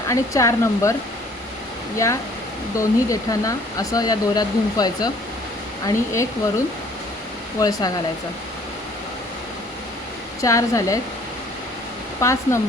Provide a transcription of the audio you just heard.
आणि 4 नंबर या दोन्ही देठांना असं या दोऱ्यात गुंफायचं आणि एक वरून वळसा घालायचा. 4 झाले आहेत. 5 नंबर.